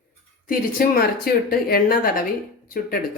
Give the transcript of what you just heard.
തിരിച്ചും മറിച്ചും ഇട്ട് എണ്ണ തടവി ചുട്ടെടുക്കാം.